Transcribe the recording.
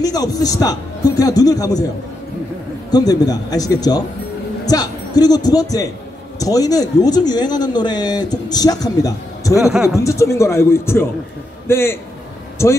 재미가 없으시다. 그럼 그냥 눈을 감으세요. 그럼 됩니다. 아시겠죠? 자, 그리고 두 번째, 저희는 요즘 유행하는 노래에 조금 취약합니다. 저희는 그게 문제점인 걸 알고 있고요. 네, 저희.